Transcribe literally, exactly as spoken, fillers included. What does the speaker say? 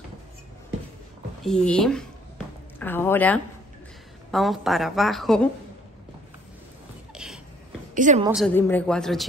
Y ahora vamos para abajo. Es hermoso el timbre cuatro, chicos.